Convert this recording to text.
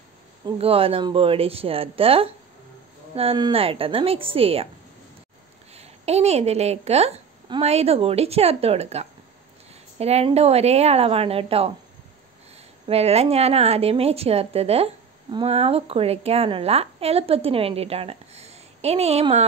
ഗോതമ്പ് പൊടി ചേർത്ത് നന്നായിട്ടൊന്ന് മിക്സ് ചെയ്യാം. ഇനി ഇതിലേക്ക് മൈദ കൂടി ചേർത്ത് കൊടുക്കാം. രണ്ടും ഒരേ അളവാണ് കേട്ടോ. വെള്ളം ഞാൻ ആദ്യമേ ചേർത്തത് മാവ് കുഴയ്ക്കാനുള്ള എളുപ്പത്തിന് വേണ്ടിയിട്ടാണ്. ഇനി ഈ മാവ്